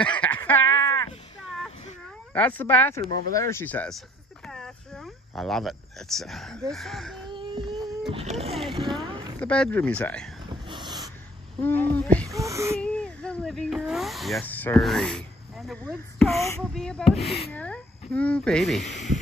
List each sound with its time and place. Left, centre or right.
0.1 s a sound: centre
2.3 s speech: centre
3.1 s speech: right
3.3 s speech: centre
4.5 s cricket: centre
6.7 s speech: centre
7.2 s baby cry: centre
8.1 s speech: right
8.7 s boat: centre
9.4 s speech: centre
10.5 s a sound: centre
11.6 s speech: centre
12.3 s wheeze: centre
12.7 s speech: centre